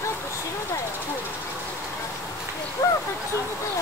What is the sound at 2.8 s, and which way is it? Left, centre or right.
Speech, left.